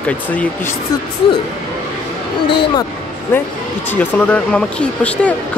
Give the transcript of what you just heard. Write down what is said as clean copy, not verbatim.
かり追撃しつつ、で、まあね、1位をそのままキープして。